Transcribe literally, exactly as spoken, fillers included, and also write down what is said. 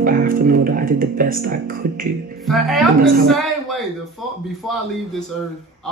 I have to know that I did the best I could do. Hey, I'm the same way. The before I leave this earth,